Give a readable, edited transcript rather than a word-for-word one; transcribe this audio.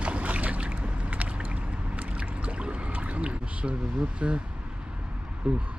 Come on, side of up there. Ooh.